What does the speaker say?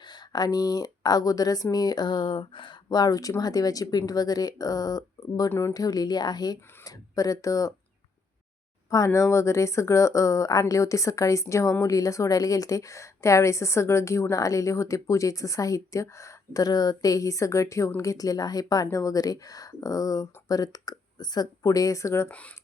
आणि अगोदरच मी वाळूची महादेवाची पिंड वगैरे बनवून ठेवलेली आहे. परत पानं वगैरे सगळं आणले होते सकाळीच, जेव्हा मुलीला सोडायला गेलते त्यावेळेस सगळं घेऊन आलेले होते पूजेचं साहित्य. तर तेही सगळं ठेवून घेतलेलं आहे, पानं वगैरे. परत पुढे सगळं.